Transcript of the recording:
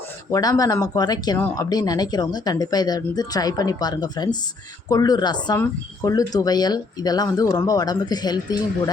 உடம்பை நம்ம குறைக்கணும் அப்படின்னு நினைக்கிறவங்க கண்டிப்பாக இதை வந்து ட்ரை பண்ணி பாருங்கள் ஃப்ரெண்ட்ஸ். கொள்ளு ரசம், கொள்ளு துவையல் இதெல்லாம் வந்து ரொம்ப உடம்புக்கு ஹெல்த்தியும் கூட.